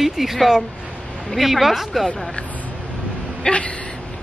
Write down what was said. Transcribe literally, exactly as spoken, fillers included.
Kritisch van, wie was dat?